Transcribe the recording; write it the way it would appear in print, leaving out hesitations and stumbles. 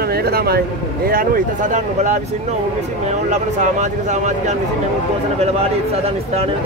මේක තමයි. ඒ අනුව හිත සදන් නුඹලා විසින් ඔවුන් විසින් මෙවුන් ලබන සමාජික සමාජිකයන් විසින් මෙම උද්ඝෝෂණ පෙළපාලිය හිත සදන් ස්ථානය වෙත.